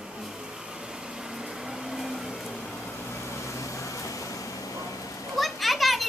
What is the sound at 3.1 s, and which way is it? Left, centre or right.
Vehicle, left.